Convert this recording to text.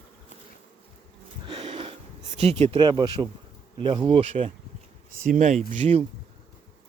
Скільки треба, щоб лягло ще сімей бджіл.